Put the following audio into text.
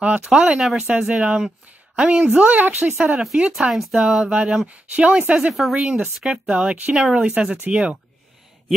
Twilight never says it. I mean, Zulia actually said it a few times, though, but she only says it for reading the script, though. Like, she never really says it to you.